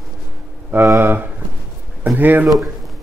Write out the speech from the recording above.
And here, look.